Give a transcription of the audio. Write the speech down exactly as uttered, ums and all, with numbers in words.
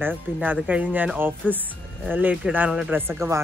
പിന്നെ അത് കഴിഞ്ഞ് ഞാൻ ഓഫീസിലേക്ക് ഇടാനുള്ള ഡ്രസ്സൊക്കെ വാങ്ങി.